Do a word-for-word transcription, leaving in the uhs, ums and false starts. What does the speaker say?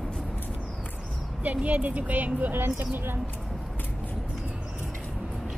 Jadi ada juga yang jualan cemilan.